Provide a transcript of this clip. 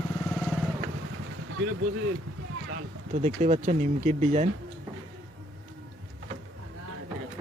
তো দেখতেই পাচ্ছ নিমকির ডিজাইন।